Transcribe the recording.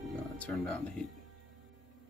We're going to turn down the heat.